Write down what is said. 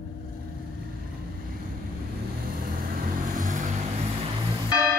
(no speech)